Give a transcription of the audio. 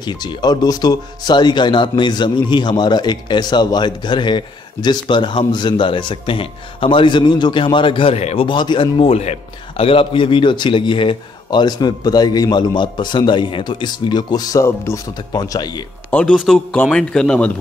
कीजिए। और दोस्तों, सारी कायनात में ज़मीन ही हमारा एक ऐसा वाहिद घर है जिस पर हम जिंदा रह सकते हैं। हमारी ज़मीन जो कि हमारा घर है वो बहुत ही अनमोल है। अगर आपको ये वीडियो अच्छी लगी है और इसमें बताई गई मालूमात पसंद आई हैं तो इस वीडियो को सब दोस्तों तक पहुंचाइए। और दोस्तों, कमेंट करना मत।